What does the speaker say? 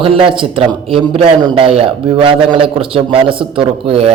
മോഹൻലാൽ ചിത്രം എമ്പുരാനുണ്ടായ വിവാദങ്ങളെക്കുറിച്ച് മനസ്സ് തുറക്കുകയാണ്.